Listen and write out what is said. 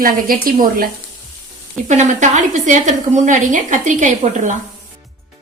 கெட்டி மோர்ல. இப்ப நம்ம தாளிப்பு சேர்த்துறதுக்கு முன்னாடிங்க கத்திரிக்காயை போட்டுடலாம்.